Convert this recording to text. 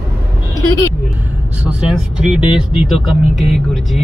So since 3 days di to kami kay Gurji.